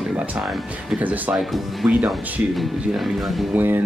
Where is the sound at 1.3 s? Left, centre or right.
Centre.